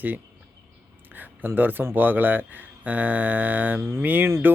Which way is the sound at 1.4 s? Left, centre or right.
Right.